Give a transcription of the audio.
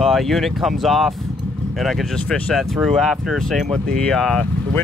Unit comes off, and I can just fish that through after. Same with the